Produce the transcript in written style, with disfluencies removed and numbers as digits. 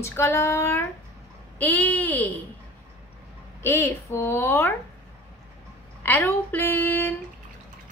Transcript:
Color A. A for aeroplane.